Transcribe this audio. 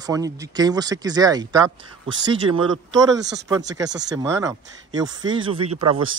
De quem você quiser aí, tá? O Sidney mandou todas essas plantas aqui essa semana. Eu fiz o vídeo para vocês.